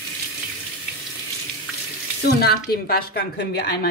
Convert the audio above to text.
So, nach dem Waschgang können wir einmal